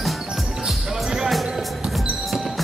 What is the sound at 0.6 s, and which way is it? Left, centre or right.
Music, centre.